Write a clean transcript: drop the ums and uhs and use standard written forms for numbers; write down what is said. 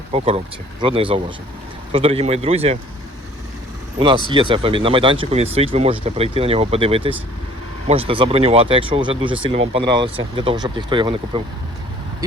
По коробці. Жодних зауважень. Тож, дорогі мої друзі, у нас є цей автомобіль на майданчику, він стоїть, ви можете прийти на нього подивитись. Можете забронювати, якщо вже дуже сильно вам понравився, для того, щоб ніхто його не купив.